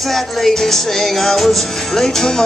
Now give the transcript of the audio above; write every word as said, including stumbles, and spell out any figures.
Fat lady sing, I was late for my.